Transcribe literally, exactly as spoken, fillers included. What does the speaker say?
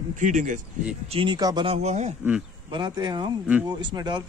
Feeding है, चीनी का बना हुआ है, बनाते हैं हम, वो इसमें डालते।